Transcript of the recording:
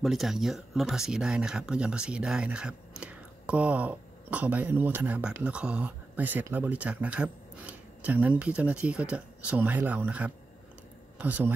บริจาคเยอะลดภาษีได้นะครับลดหย่อนภาษีได้นะครับ ก็ขอใบอนุโมทนาบัตรและขอใบเสร็จรับบริจาคนะครับ จากนั้นพี่เจ้าหน้าที่ก็จะส่งมาให้เรานะครับ พอส่งมา